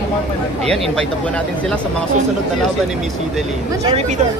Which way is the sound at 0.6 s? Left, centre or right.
Centre.